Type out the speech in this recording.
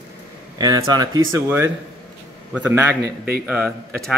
And it's on a piece of wood with a magnet attached.